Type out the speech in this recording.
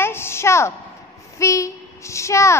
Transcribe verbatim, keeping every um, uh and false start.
श, फी श।